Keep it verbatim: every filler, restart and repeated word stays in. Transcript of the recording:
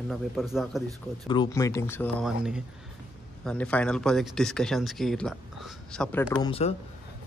Papers దాకా తీసుకోవచ్చు. Group meetings అవన్నీ అన్నీ ఫైనల్ ప్రాజెక్ట్స్ డిస్కషన్స్కి ఇట్లా సపరేట్ రూమ్స్.